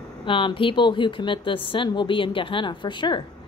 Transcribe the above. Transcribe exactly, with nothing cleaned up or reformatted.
Um, people who commit this sin will be in Gehenna for sure.